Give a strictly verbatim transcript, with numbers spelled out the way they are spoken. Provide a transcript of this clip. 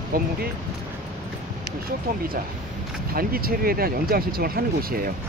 건물이 그 short-term 비자, 단기 체류에 대한 연장 신청을 하는 곳이에요.